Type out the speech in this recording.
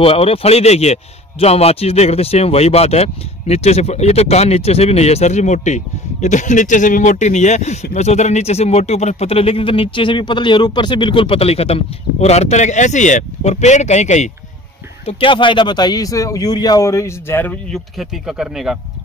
और ये फली देखिए, जो हम वहाँ चीज देख रहे थे सेम वही बात है। नीचे से ये तो कहाँ नीचे से भी नहीं है सर जी मोटी, ये तो नीचे से भी मोटी नहीं है। मैं सोच रहा नीचे से मोटी ऊपर पतली, लेकिन तो नीचे से भी पतली और ऊपर से बिल्कुल पतली खत्म, और हर तरह ऐसे ही है। और पेड़ कहीं कहीं, तो क्या फायदा बताइए इस यूरिया और इस जहर युक्त खेती का करने का।